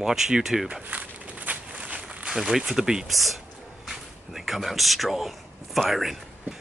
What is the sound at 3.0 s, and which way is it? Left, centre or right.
Speech, centre.